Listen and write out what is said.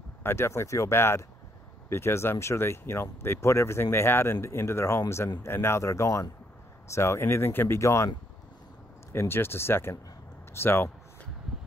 I definitely feel bad because I'm sure they put everything they had into their homes and now they're gone. So anything can be gone in just a second. So.